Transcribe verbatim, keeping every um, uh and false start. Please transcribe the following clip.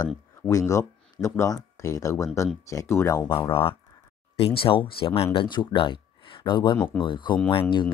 Quyên góp, lúc đó thì Tự Bình Tinh sẽ chui đầu vào rọ. Tiếng xấu sẽ mang đến suốt đời. Đối với một người khôn ngoan như.